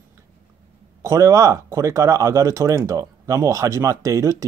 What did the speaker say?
これは、これから上がるトレンドがもう始まっているって。